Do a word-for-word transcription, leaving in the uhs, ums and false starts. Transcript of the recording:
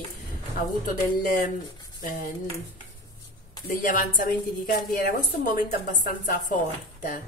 Ha avuto delle, eh, degli avanzamenti di carriera. Questo è un momento abbastanza forte.